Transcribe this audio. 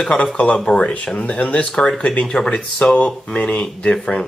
The card of collaboration, and this card could be interpreted so many different